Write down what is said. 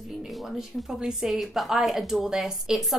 New one, as you can probably see, but I adore this. It's